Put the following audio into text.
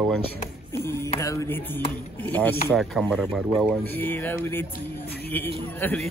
Wanci. Laure TV. Na sa kamar baruwa wanci. Laure TV. Laure.